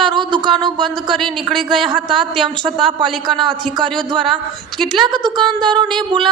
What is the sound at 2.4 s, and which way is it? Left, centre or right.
Speech, centre.